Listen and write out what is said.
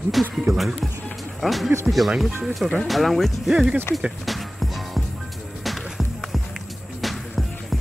You can speak your language. Huh? You can speak your language. It's okay. A language? Yeah, you can speak it.